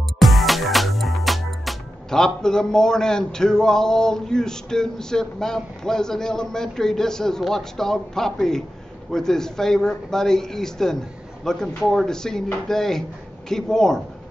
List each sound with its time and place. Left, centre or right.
0.2 s music: centre
9.1 s speech: centre